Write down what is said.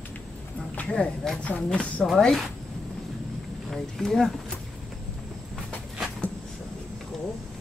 Okay, that's on this side, right here. So we pull.